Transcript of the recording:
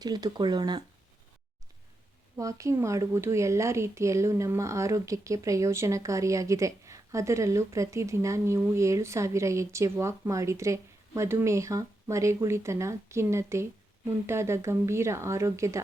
ತಿಳಿದುಕೊಳ್ಳೋಣ. ವಾಕಿಂಗ್ ಮಾಡುವುದು ಎಲ್ಲ ರೀತಿಯಲ್ಲೂ ನಮ್ಮ ಆರೋಗ್ಯಕ್ಕೆ ಪ್ರಯೋಜನಕಾರಿಯಾಗಿದೆ. ಅದರಲ್ಲೂ ಪ್ರತಿದಿನ ನೀವು 7000 ಹೆಜ್ಜೆ ವಾಕ್ ಮಾಡಿದರೆ ಮಧುಮೇಹ, ಮರೆಗುಳಿತನ, ಖಿನ್ನತೆ ಮುಂತಾದ ಗಂಭೀರ ಆರೋಗ್ಯದ.